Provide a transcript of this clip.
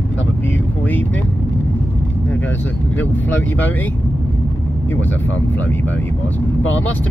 Another beautiful evening. There goes a little floaty boaty. It was a fun floaty boat, it was. But I must